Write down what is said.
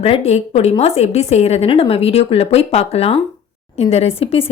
Bread egg பொடி mass எப்படி செய்கிறதுன்னு நம்ம வீடியோக்குள்ளே போய் பார்க்கலாம். இந்த ரெசிபி.